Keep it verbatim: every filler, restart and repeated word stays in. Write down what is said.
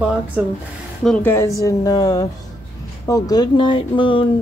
Box of little guys in, uh, oh, Goodnight Moon.